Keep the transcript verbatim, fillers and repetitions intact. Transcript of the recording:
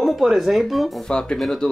Como, por exemplo... Vamos falar primeiro do